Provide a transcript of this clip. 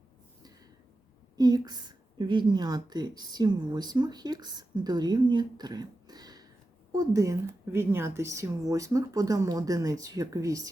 Х відняти 7 восьмих х дорівнює 3. 1 відняти 7 восьмих, подамо одиницю як 8.